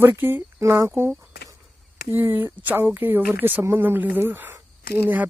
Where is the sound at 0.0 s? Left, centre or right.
Right.